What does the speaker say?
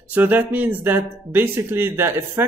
So that means that basically the effect